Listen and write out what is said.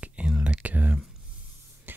In like a